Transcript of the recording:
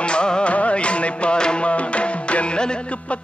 என்னை பாரம்மா, ஜன்னலுக்கு.